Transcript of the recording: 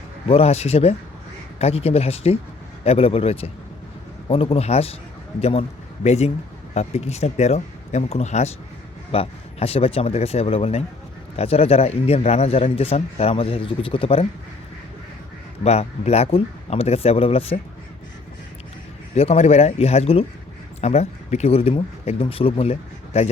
বড় হাঁস হিসেবে কাকি ক্যাম্বেল হাঁসটি অ্যাভেলেবল রয়েছে। অন্য কোনো হাঁস যেমন বেজিং বা পিকিং স্টার 13 এমন কোনো হাঁস বা হাঁসের বাচ্চা আমাদের কাছে অ্যাভেলেবল নেই। তাছাড়া যারা ইন্ডিয়ান রানার যারা নিতে চান তারা আমাদের সাথে যোগাযোগ করতে পারেন, বা ব্ল্যাক উল আমাদের কাছে অ্যাভেলেবল আছে। প্রিয় খামারি ভাইরা, এই হাঁসগুলো আমরা বিক্রি করে দেবো একদম সুলভ মূল্যে। তাই।